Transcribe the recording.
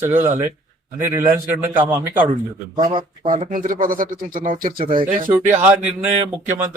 सगळं झालंय आणि रिलायन्सकडनं काम आम्ही काढून घेतो. बाबा, पालकमंत्री पदासाठी तुमचं नाव चर्चेत आहे का? नाही, शेवटी हा निर्णय मुख्यमंत्री.